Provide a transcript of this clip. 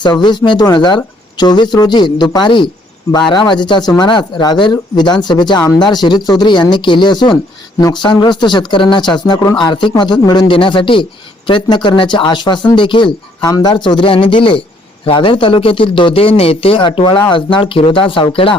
26 मे 2024 रोजी दुपारी 12 वाजेच्या सुमारास रावेर विधानसभेचे आमदार शिरीष चौधरी यांनी केले असून नुकसानग्रस्त शेतकऱ्यांना शासनाकडून आर्थिक मदत मिळवून देण्यासाठी प्रयत्न करण्याचे आश्वासन देखील आमदार चौधरी यांनी दिले. रावेर तालुक्यातील दोधे, नेते, अटवाळा, अजनाळ, खिरोदा, सावखेडा.